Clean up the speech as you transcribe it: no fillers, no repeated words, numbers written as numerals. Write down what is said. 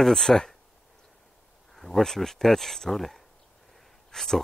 Кажется, 85, что ли. Что?